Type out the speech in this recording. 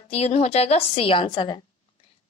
3 हो जाएगा, C answer है।